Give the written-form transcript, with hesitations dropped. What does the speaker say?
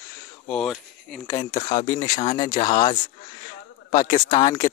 और इनका इंतखाबी निशान है जहाज़। पाकिस्तान के।